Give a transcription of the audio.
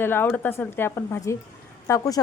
आवडत असेल ते आपण भाजी टाकू शकतो.